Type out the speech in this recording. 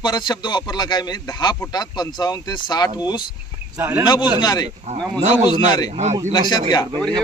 परत शब्द वापरला काय मी, 10 फुटात 55 ते 60 ऊस न बुजणारे, न बुजणारे, लक्षात घ्या.